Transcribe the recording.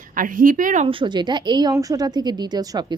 আর হিপের অংশ যেটা, এই অংশটা থেকে ডিটেলস সব কিছু।